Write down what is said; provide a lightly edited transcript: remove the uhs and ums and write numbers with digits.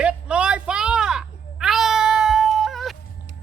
ห็ดลอยฟ้า อ้า